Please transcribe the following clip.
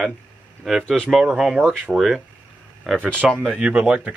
If this motorhome works for you, if it's something that you would like to